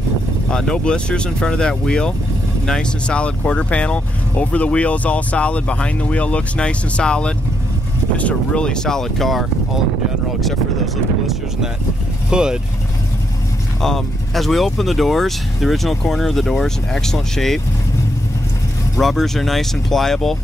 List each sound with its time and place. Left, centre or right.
0.5 s speech: centre
12.3 s speech: centre
13.7 s speech: centre
18.9 s speech: centre